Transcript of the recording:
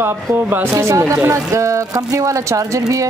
आपको बआसानी मिल जाएगा। अपना कंपनी वाला चार्जर भी है।